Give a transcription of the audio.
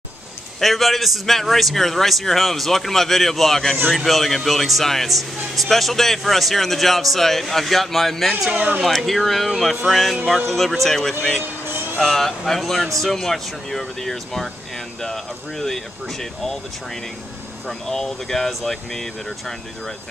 Hey everybody, this is Matt Risinger with Risinger Homes. Welcome to my video blog on green building and building science. Special day for us here on the job site. I've got my mentor, my hero, my friend, Mark LaLiberte with me. I've learned so much from you over the years, Mark, and I really appreciate all the training from all the guys like me that are trying to do the right thing.